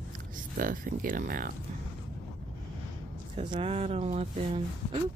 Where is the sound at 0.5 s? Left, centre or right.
Right.